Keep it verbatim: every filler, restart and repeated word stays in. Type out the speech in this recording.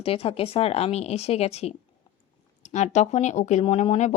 থাকে, স্যার, আমি এসে গেছি। আর তখনই উকিল মনে মনে।